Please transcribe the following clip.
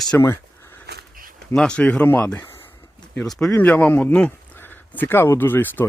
Нашої громади. І розповім я вам одну цікаву дуже історію.